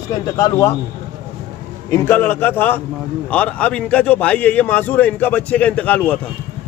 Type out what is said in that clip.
उसका इंतकाल हुआ, इनका लड़का था और अब इनका जो भाई है ये माजूर है, इनका बच्चे का इंतकाल हुआ था।